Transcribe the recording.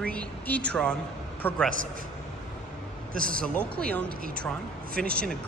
E-tron Progressive. This is a locally owned e-tron finished in a